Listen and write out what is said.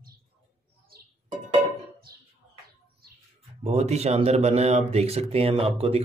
बहुत ही शानदार बना है, आप देख सकते हैं। मैं आपको दिखा।